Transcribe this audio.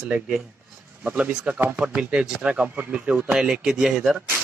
लेके दिया है, मतलब इसका कंफर्ट मिलते हैं, जितना कंफर्ट मिलते है उतना ही लेके दिया है इधर।